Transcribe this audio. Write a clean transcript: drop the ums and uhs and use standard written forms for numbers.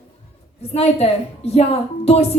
Ви знаєте, я досі.